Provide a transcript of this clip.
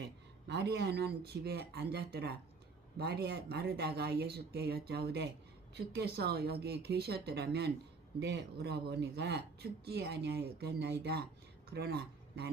마리아는 집에 앉았더라. 마르다가 예수께 여짜오되 주께서 여기 계셨더라면 내 오라버니가 죽지 아니하였겠나이다. 그러나.